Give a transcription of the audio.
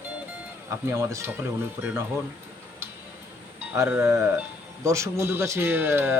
আপনি আমাদের সকলে অনুপ্রেরণা হন। আর দর্শক বন্ধুর কাছে।